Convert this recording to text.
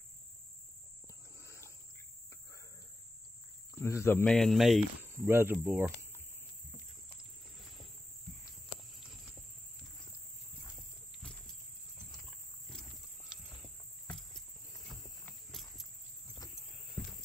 This is a man-made reservoir.